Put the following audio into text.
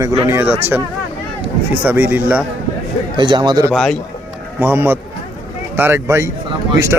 এগুলো নিয়ে যাচ্ছেন ফিসাবিলিল্লাহ। এই যে আমাদের ভাই মোহাম্মদ তারেক ভাই, মিস্টার।